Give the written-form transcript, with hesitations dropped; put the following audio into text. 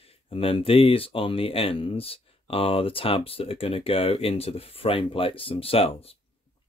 And then these on the ends are the tabs that are going to go into the frame plates themselves.